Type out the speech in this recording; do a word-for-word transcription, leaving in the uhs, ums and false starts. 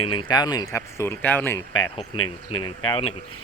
หนึ่ง หนึ่ง เก้า หนึ่ง ครับ ศูนย์ เก้า หนึ่ง แปด หก หนึ่ง หนึ่ง หนึ่ง เก้า หนึ่ง